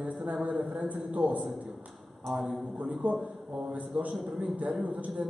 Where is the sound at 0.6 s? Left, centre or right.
Right.